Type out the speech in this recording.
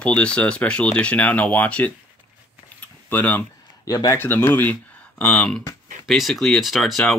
Pull this special edition out and I'll watch it. But yeah, back to the movie. Basically, it starts out